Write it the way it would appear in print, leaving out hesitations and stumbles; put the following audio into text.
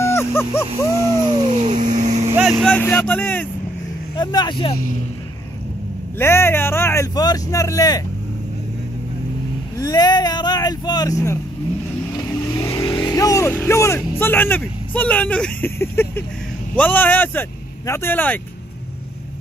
بس بس يا طليس النعشه. ليه يا راعي الفورشنر؟ ليه؟ ليه يا راعي الفورشنر؟ يا ولد يا ولد، صل على النبي صل على النبي. والله يا أسد نعطيه like.